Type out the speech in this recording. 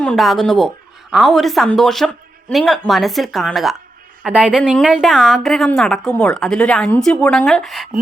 ഉണ്ടാകുന്നുവോ ആ ഒരു സന്തോഷം നിങ്ങൾ മനസ്സിൽ കാണുക. അതായത് നിങ്ങളുടെ ആഗ്രഹം നടക്കുമ്പോൾ അതിലൊരു 5 ഗുണങ്ങൾ.